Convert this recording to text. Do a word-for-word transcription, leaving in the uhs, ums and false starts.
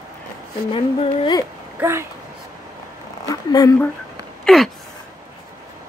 Remember it, guys. Remember it.